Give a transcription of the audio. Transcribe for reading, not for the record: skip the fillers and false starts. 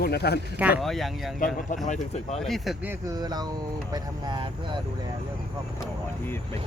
นะท่าน ค่ะ อ๋อยัง ทำไมถึงสึกเพราะอะไร ที่ศึกนี่คือเราไปทำงานเพื่อดูแลเรื่องของครอบครัว อ๋อที่ไป